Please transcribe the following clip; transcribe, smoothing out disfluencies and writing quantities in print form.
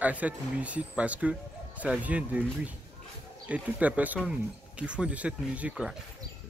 À cette musique parce que ça vient de lui. Et toutes les personnes qui font de cette musique-là,